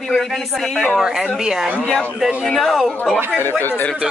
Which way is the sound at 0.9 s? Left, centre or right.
Centre.